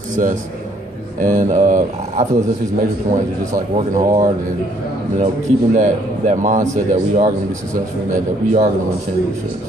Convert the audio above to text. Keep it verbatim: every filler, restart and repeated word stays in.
Success. And uh, I feel as if his major point is just like working hard and, you know, keeping that, that mindset that we are gonna be successful and that, that we are gonna win championships.